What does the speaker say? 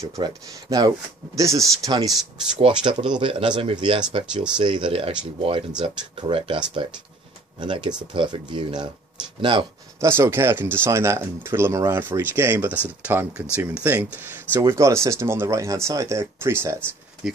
You're correct. Now, this is tiny squashed up a little bit, and as I move the aspect, you'll see that it actually widens up to correct aspect, and that gets the perfect view now. Now, that's okay, I can design that and twiddle them around for each game, but that's a time-consuming thing. So we've got a system on the right-hand side there, presets. You